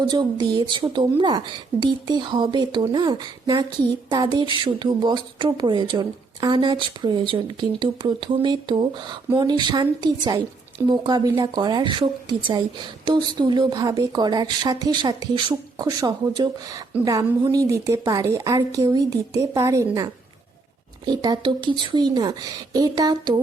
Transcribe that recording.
সহযোগ দিয়েছ তোমরা, দিতে হবে তো না? নাকি তাদের শুধু বস্ত্র প্রয়োজন, আনাজ প্রয়োজন? কিন্তু প্রথমে তো মনে শান্তি চাই, মোকাবিলা করার শক্তি চাই। তো স্থূলভাবে করার সাথে সাথে সূক্ষ্ম সহযোগ ব্রাহ্মণই দিতে পারে, আর কেউই দিতে পারে না। এটা তো কিছুই না, এটা তো।